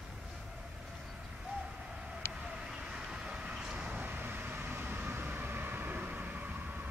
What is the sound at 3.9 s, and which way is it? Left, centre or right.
Vehicle, right.